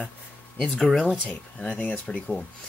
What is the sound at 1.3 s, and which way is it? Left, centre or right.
Speech, centre.